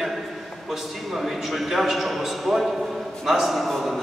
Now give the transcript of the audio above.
Постійно відчуття, що Господь нас ніколи не